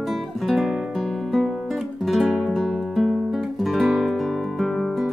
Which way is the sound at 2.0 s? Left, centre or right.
Centre.